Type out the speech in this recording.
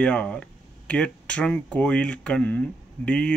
கேற்றங் கோயில்கண்.